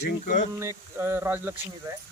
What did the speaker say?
Zinc म्हणून एक राजलक्ष्मीच आहे.